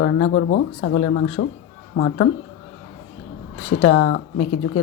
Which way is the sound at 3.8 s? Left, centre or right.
Left.